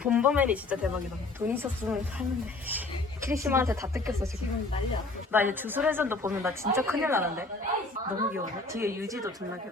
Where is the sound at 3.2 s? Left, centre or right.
Centre.